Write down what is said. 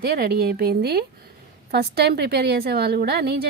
Ready అయిపోయింది. First time prepare చేసే వాళ్ళు కూడా.